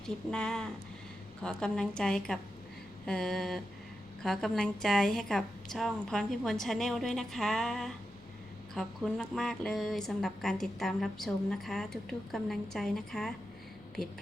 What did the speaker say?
คลิปหน้า ขอกำลังใจให้กับช่องพรพิมลชาแนลด้วยนะคะ ขอบคุณมาก ๆ เลยสำหรับการติดตามรับชมนะคะ ทุกๆกำลังใจนะคะ ผิด